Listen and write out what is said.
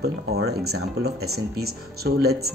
Or example of SNPs. So let's